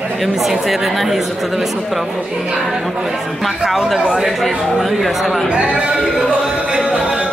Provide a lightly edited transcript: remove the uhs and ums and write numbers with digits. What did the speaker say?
Eu me sinto Helena Rizzo toda vez que eu provo alguma coisa. Uma calda agora de manga, sei lá.